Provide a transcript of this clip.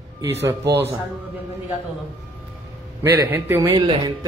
Y su esposa. Saludos, Dios bendiga a todos. Mire, gente humilde, gente.